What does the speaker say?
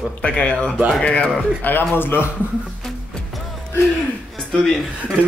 Está cagado, está cagado. Hagámoslo. Estudien.